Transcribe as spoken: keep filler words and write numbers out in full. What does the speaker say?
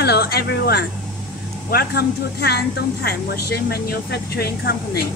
Hello everyone, welcome to Tai'an Dongtai Machine Manufacturing Company.